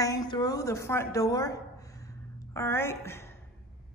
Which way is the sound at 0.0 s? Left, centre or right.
Centre.